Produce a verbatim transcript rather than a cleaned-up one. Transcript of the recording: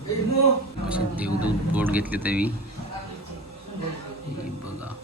असे देवदूत बोट घेतले तवी, हे बघा.